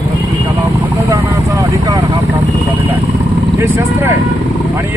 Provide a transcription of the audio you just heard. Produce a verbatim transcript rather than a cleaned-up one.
प्रत्येकाला मतदानाचा अधिकार हा प्राप्त झालेला आहे. हे शस्त्र आहे आणि.